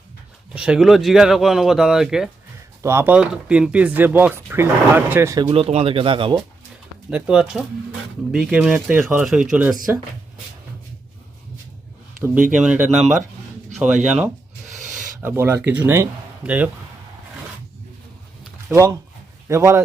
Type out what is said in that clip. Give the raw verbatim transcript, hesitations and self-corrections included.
তো সেগুলো জিজ্ঞাসা করে নেবো দাদাকে। তো আপাতত তিন পিস যে বক্স ফিল্ড ফাটছে সেগুলো তোমাদেরকে দেখাবো। দেখতে পাচ্ছ, বি ক্যাবিনেট থেকে সরাসরি চলে এসছে। তো বি ক্যাবিনেটের নাম্বার সবাই জানো, আর বলার কিছু নেই। যাই হোক, এবং এবার।